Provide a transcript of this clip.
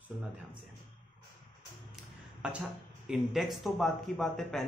सुनना ध्यान से। अच्छा, इंडेक्स तो बात की बात है, पहले।